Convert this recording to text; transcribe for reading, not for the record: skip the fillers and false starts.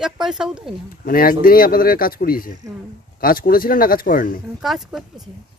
এক পয়সাও দেয়নি। মানে একদিনই আপনাদেরকে কাজ করিয়েছে? কাজ করেছিলেন না কাজ করেননি? কাজ করতেছে।